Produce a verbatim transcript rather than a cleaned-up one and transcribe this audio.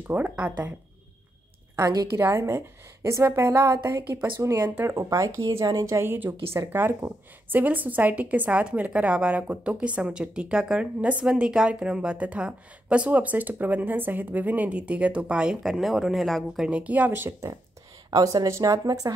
दृष्टिकोण आता है। आगे की राय में इसमें पहला आता है कि पशु नियंत्रण उपाय किए जाने चाहिए, जो कि सरकार को सिविल सोसाइटी के साथ मिलकर आवारा कुत्तों के समुचित टीकाकरण, नसबंदी कार्यक्रम व तथा पशु अपशिष्ट प्रबंधन सहित विभिन्न नीतिगत उपाय करने और उन्हें लागू करने की आवश्यकता है। अवसंरचनात्मक।